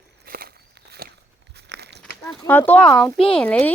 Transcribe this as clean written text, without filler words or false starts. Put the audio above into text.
Ho tuaj pib le.